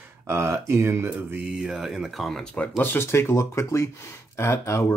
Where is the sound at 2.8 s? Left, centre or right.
Left.